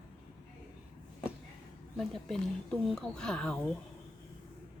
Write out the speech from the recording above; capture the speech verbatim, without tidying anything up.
มันจะเป็นตุ่มขาวๆ